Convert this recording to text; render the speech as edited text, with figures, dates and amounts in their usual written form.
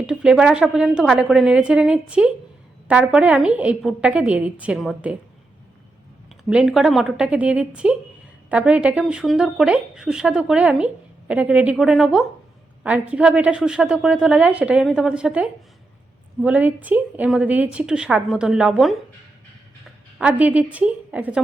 একটু ফ্লেভার আসা পর্যন্ত ভালো করে নেড়ে চেড়ে নিচ্ছি। তারপরে আমি এই পুরটাকে দিয়ে দিচ্ছি, এর মধ্যে ব্লেন্ড করা মটরটাকে দিয়ে দিচ্ছি। তারপরে এটাকে আমি সুন্দর করে সুস্বাদু করে আমি এটাকে রেডি করে নেব। আর কিভাবে এটা সুস্বাদু করে তোলা যায় সেটাই আমি তোমাদের সাথে বলে দিচ্ছি। এর মধ্যে দিয়ে দিচ্ছি একটু স্বাদ মতন লবণ, আর দিয়ে দিচ্ছি একটা চামচ।